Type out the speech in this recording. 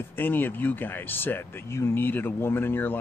If any of you guys said that you needed a woman in your life,